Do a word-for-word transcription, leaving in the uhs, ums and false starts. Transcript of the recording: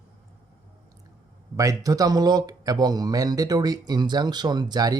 বাধ্যতামূলক এবং mandatory injunction জারি।